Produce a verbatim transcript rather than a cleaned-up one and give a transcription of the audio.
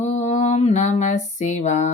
ఓం నమః శివాయ.